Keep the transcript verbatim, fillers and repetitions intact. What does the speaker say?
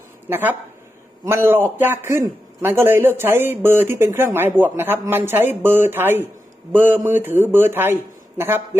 นะครับ มันหลอกยากขึ้น มันก็เลยเลือกใช้เบอร์ที่เป็นเครื่องหมายบวกนะครับ มันใช้เบอร์ไทย เบอร์มือถือเบอร์ไทยนะครับ